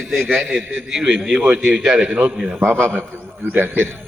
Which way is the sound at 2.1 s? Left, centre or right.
Right.